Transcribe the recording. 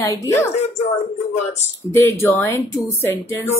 Idea? They join two words. They join two sentences.